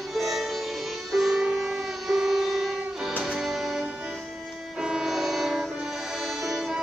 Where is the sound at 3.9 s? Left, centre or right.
Centre.